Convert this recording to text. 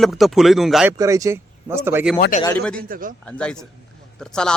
फक्त फुलं इथून गायब करायचे मस्त पैकी मोठ्या गाडीमध्ये आणि जायचं. तर चला.